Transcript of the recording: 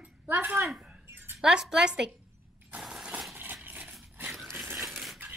Last one. Last plastic.